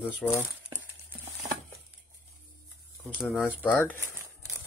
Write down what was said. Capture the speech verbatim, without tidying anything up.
As well. Comes in a nice bag.